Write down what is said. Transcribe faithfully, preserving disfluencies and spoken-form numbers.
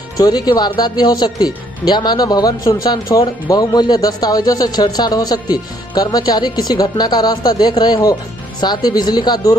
चोरी की वारदात भी हो सकती या मानो भवन सुनसान छोड़ बहुमूल्य दस्तावेजों से छेड़छाड़ हो सकती। कर्मचारी किसी घटना का रास्ता देख रहे हो, साथ ही बिजली का दूर।